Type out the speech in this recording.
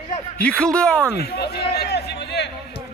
Yıkıldığı an.